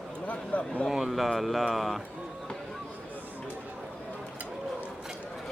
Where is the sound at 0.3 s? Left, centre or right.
Left.